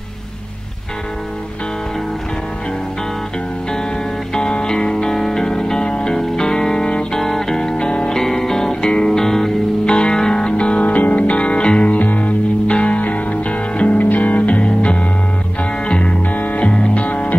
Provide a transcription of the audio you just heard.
(no speech)